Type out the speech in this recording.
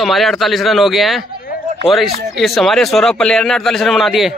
हमारे 48 रन हो गए हैं और इस हमारे सौरभ प्लेयर ने 48 रन बना दिए।